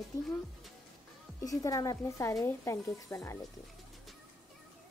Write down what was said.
लेती हूँ। इसी तरह मैं अपने सारे पैनकेक्स बना लेती हूँ।